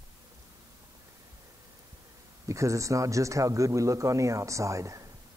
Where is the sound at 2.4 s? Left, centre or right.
Right.